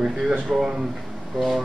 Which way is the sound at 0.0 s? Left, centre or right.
Right.